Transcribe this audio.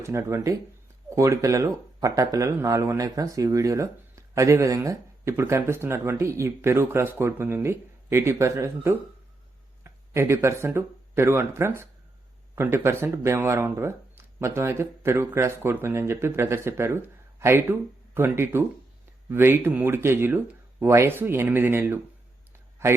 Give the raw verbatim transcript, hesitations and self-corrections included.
వచ్చినటువంటి కోడి పిల్లలు, పట్టా పిల్లలు నాలుగు ఉన్నాయి ఫ్రెండ్స్ ఈ వీడియోలో. అదేవిధంగా ఇప్పుడు కనిపిస్తున్నటువంటి ఈ పెరుగు క్రాస్ కోడి పుంజు ఉంది. Eighty percent eighty percent పెరుగు అంట friends, twenty percent Bhimavaram అంటారు. మొత్తం అయితే పెరుగు క్రాస్ కోడి పుంజు అని చెప్పి బ్రదర్ చెప్పారు. Height twenty two, wait మూడు కేజీలు, వయసు ఎనిమిది నెలలు.